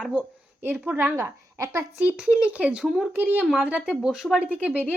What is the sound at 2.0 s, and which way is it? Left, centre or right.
Speech, centre.